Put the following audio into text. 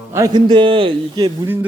아니 근데 이게 문인들.